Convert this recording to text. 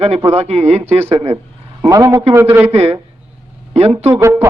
కానీ ఇప్పుడు దాకా ఏం చేశాడు? నేను మన ముఖ్యమంత్రి అయితే ఎంతో గొప్ప.